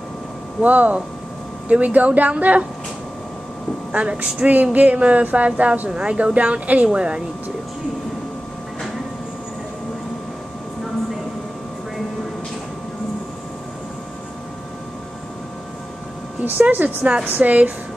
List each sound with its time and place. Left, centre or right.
0.6 s a woman's voice: right
3.9 s a woman's voice: right
16.4 s a woman's voice: right